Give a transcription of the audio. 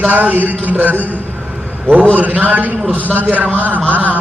இருக்கின்றது. ஒவ்வொரு வினாடியும் ஒரு சுதந்திரமான மன.